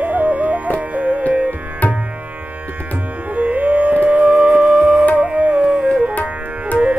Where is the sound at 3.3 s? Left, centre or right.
Right.